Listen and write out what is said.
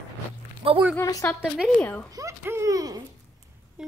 But we're gonna stop the video.